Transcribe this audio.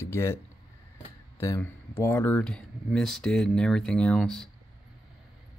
To get them watered, misted, and everything else.